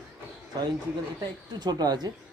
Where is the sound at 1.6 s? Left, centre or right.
Right.